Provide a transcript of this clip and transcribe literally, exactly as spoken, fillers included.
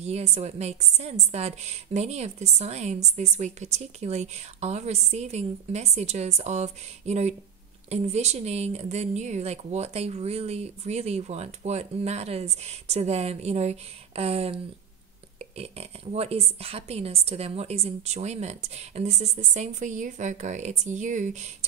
Year. So it makes sense that many of the signs this week particularly are receiving messages of, you know, envisioning the new, like what they really, really want, what matters to them, you know, um, what is happiness to them, what is enjoyment. And this is the same for you, Virgo. It's you.